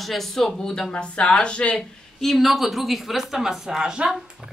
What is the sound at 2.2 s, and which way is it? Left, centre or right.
A woman's voice, centre.